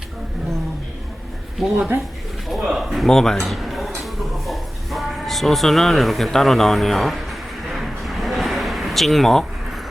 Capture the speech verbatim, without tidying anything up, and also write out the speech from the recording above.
와, 먹어도 돼? 먹어봐야지. 소스는 이렇게 따로 나오네요. 찍먹.